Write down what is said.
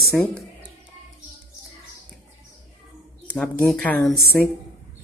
5. N ap gen 45.